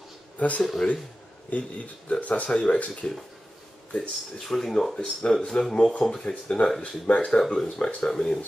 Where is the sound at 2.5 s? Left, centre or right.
Left.